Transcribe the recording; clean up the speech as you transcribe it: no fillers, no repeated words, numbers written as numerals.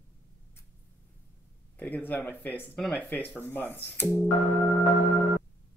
Gotta get this out of my face. It's been on my face for months.